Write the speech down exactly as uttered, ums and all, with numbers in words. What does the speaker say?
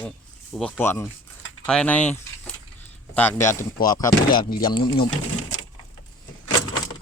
อุปกรณ์ ภายใน ตากแดดจนกรอบครับที่แรกเหลี่ยมยุบๆ